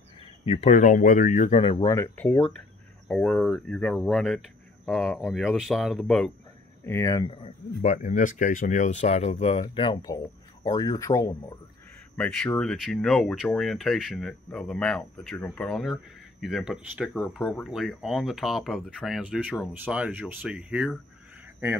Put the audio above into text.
You put it on whether you're going to run it port or you're going to run it on the other side of the boat, but in this case on the other side of the down pole or your trolling motor. Make sure that you know which orientation of the mount that you're going to put on there. You then put the sticker appropriately on the top of the transducer on the side, as you'll see here. And